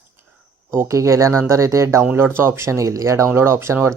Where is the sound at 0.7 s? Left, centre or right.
Right.